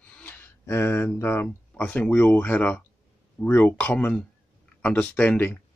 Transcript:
And I think we all had a real common understanding.